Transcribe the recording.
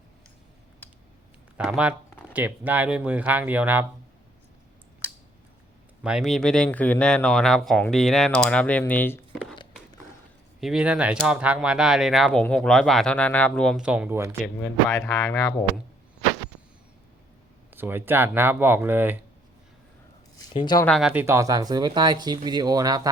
สามารถเก็บได้ด้วยมือข้างเดียวนะครับ ไม้มีดไม่เด้งคืนแน่นอนครับ ของดีแน่นอนครับเล่มนี้ พี่ๆท่านไหนชอบทักมาได้เลยนะครับผม600 บาทเท่านั้นนะครับ รวมส่งด่วนเก็บเงินปลายทางนะครับผม สวยจัดนะครับบอกเลย ทิ้งช่องทางการติดต่อสั่งซื้อไว้ใต้คลิปวิดีโอนะครับ